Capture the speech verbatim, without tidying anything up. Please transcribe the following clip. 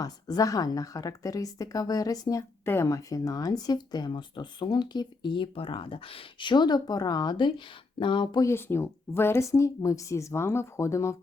Загальна характеристика вересня, тема фінансів, тема стосунків і порада. Щодо поради, поясню, в вересні ми всі з вами входимо в